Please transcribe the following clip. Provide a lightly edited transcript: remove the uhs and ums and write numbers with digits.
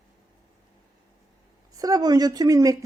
Sıra boyunca tüm ilmekleri